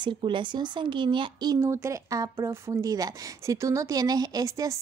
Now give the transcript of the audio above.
Circulación sanguínea y nutre a profundidad. Si tú no tienes este